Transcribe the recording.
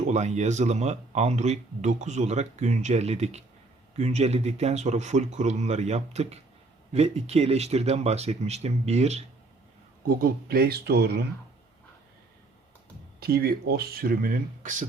Olan yazılımı Android 9 olarak güncelledik. Güncelledikten sonra full kurulumları yaptık ve iki eleştiriden bahsetmiştim. Bir, Google Play Store'un tvOS sürümünün kısıtlı.